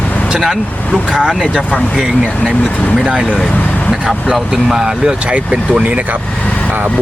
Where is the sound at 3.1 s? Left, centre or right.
Right.